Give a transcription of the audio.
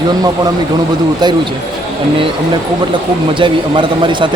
જીવનમાં પણ અમે ઘણું બધું ઉતાર્યું છે અને અમને ખૂબ એટલે ખૂબ મજા આવી. અમારે તમારી સાથે.